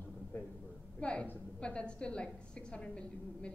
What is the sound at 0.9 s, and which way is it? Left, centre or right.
A woman's voice, centre.